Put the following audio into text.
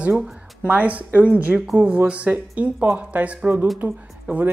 Mas eu indico você importar esse produto. Eu vou